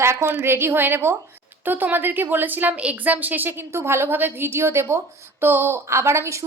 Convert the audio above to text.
এখন রেডি হয়ে নেব। তো তোমাদেরকে বলেছিলাম এক্সাম শেষে কিন্তু ভালোভাবে ভিডিও দেব, তো আবার আমি।